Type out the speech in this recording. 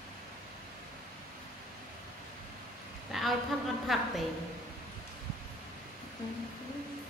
តែឲ្យផឹកអត់ផឹកទេ។